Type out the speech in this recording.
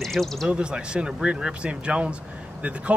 To help with others like Senator Britt and Representative Jones, that the